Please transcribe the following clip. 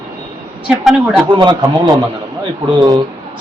చెప్పను కూడా. ఇప్పుడు మనం ఖమ్మంలో ఉన్నాం కదమ్మా, ఇప్పుడు.